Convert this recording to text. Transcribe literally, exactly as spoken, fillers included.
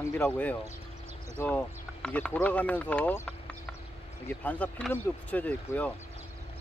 장비라고 해요. 그래서 이게 돌아가면서 여기 반사 필름도 붙여져 있고요.